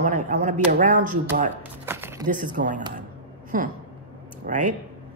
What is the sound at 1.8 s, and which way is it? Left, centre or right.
Music, centre.